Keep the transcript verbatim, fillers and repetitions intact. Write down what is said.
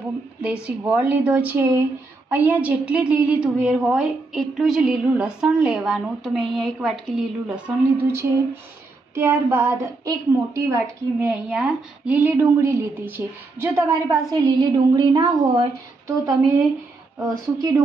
દેશી ગોળ લીધો છે. અહીંયા જેટલી લીલી તુવેર હોય એટલું જ લીલું લસણ લેવાનું. તો મેં અહીંયા એક વાટકી લીલું લસણ લીધું છે. ત્યારબાદ એક મોટી વાટકી મેં અહીંયા લીલી ડુંગળી લીધી છે. જો તમારી પાસે લીલી ડુંગળી ના હોય તો તમે સૂકી ડુંગળી.